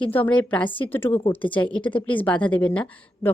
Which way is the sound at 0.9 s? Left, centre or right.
Centre.